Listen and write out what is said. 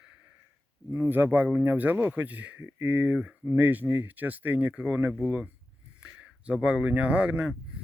Ну, забарвлення взяло, хоч і в нижній частині крони було. Забарвлення гарне.